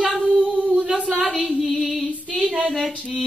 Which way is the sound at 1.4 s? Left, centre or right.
Centre.